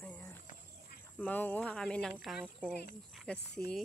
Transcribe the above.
Ayan. Mangunguha kami ng kangkong kasi.